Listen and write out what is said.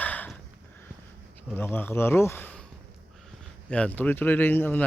So mga kararo, yan, tuloy-tuloy lang yung ano.